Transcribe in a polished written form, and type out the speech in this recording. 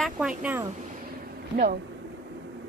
Back right now. No.